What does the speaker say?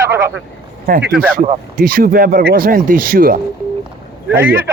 Tissue paper కోసం ఇంత issue. అయ్యో.